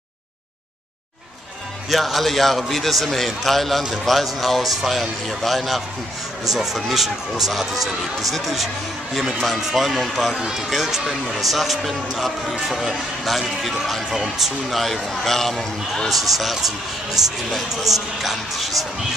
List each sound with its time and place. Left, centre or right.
1.9 s speech: centre